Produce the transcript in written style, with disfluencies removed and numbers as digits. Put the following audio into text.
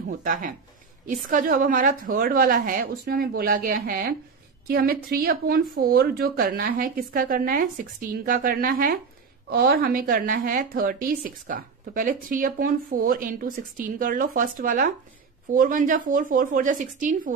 होता है। इसका जो अब हमारा थर्ड वाला है उसमें हमें बोला गया है कि हमें 3/4 जो करना है, किसका करना है, 16 का करना है और हमें करना है 36 का। तो पहले 3/4 इंटू 16 कर लो फर्स्ट वाला, 4 1 जा 4, 4 4 जा 16, 4।